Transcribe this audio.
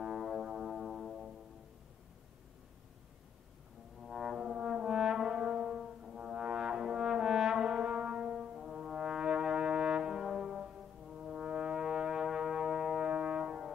(no speech)